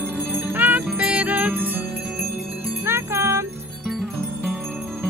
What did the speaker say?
Kommt, Mädels! Na kommt!